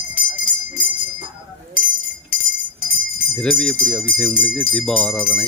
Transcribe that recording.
திரவியப்பொடி அபிஷேகம் முடிந்து தீப ஆராதனை.